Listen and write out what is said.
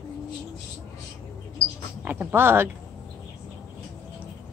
That's a bug.